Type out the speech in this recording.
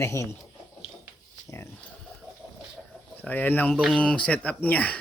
Inahin. Yan. So ayan ang buong setup niya.